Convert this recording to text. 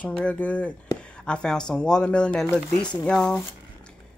Real good. I found some watermelon that looked decent, y'all.